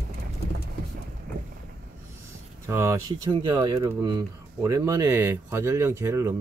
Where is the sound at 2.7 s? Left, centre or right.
Centre.